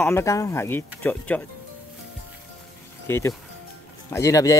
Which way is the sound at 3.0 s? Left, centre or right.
Centre.